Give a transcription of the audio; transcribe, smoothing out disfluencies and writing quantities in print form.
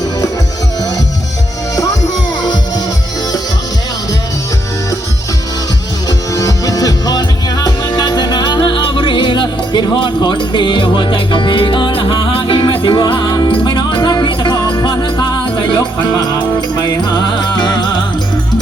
ของแท้ ของแท้ของแท้ คิดถึงคนงามเมืองกาญจนบุรีละคิดฮอดคนดีหัวใจของพี่เออละหาอีแม่สิว่า ไม่น้อยถ้าพี่จะขอควันตาจะยกขันหมากไปหา